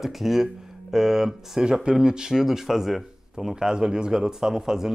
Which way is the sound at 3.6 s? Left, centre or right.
Centre.